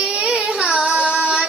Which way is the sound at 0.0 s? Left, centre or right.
Centre.